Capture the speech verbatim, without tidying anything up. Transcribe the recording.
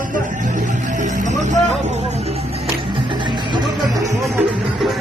समजलं? समजलं का?